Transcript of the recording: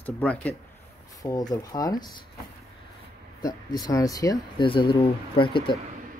The bracket for the harness. This harness here, there's a little bracket that